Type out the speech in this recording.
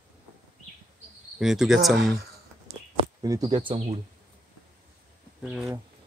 We need to get some wood. Yeah.